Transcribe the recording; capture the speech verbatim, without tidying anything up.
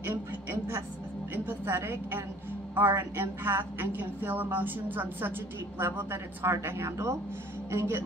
empath empathetic and are an empath and can feel emotions on such a deep level that it's hard to handle and get